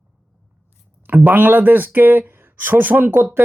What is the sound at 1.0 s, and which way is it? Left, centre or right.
Speech, right.